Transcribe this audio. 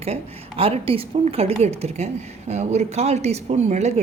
அரை டீஸ்பூன் கடுகு எடுத்திருக்கேன். ஒரு 1/4 டீஸ்பூன் மிளகு.